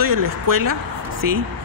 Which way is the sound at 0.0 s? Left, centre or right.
Right.